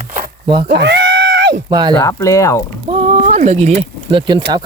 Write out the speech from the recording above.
บ่ข้างว่าแล้ว รับแล้ว ป๊อดเลิกอีหลีเลิกจนสาว